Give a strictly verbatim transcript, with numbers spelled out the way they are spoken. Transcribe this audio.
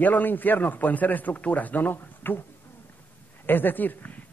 Cielo ni infierno, que pueden ser estructuras. No, no, tú. Es decir,